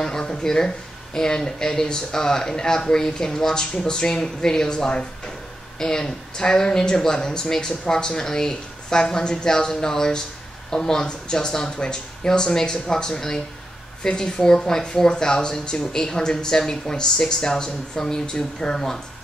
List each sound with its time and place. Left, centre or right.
0.0 s speech: centre